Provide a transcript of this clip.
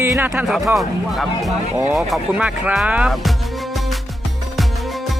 นะท่านสท ครับ โอ้ขอบคุณมากครับ